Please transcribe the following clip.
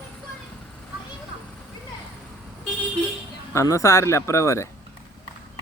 അന്ന് സാരില്ല, അപ്പുറം പോരെ.